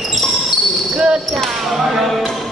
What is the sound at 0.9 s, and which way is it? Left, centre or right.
Basketball bounce, right.